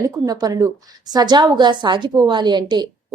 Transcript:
అనుకున్న పనులు సజావుగా సాగిపోవాలి అంటే.